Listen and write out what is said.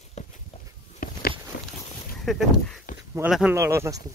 मलाई पनि लडाउला जस्तो।